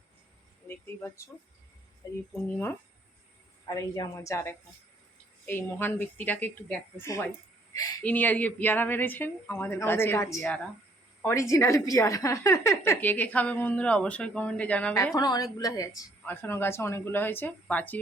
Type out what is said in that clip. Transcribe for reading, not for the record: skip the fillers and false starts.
দেখতেই পাচ্ছ আজকে পূর্ণিমা। আর এই যে আমার যা, দেখো এই মহান ব্যক্তিটাকে একটু দেখো সবাই। ইনি আজকে পেয়ারা বেড়েছেন আমাদের গাছের পেয়ারা, অরিজিনাল পেয়ারা। তো কে কে খাবে বন্ধুরা অবশ্যই কমেন্টে জানাবে। এখনো অনেকগুলো হয়ে আছে। এখনো গাছে অনেকগুলো হয়েছে, পাচি।